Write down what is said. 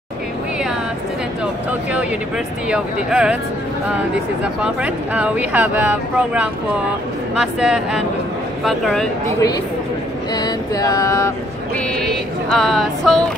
Okay, we are students of Tokyo University of the Arts. This is a pamphlet. We have a program for master and bachelor degrees, and we are so